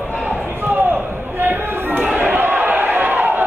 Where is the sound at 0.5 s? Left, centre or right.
Right.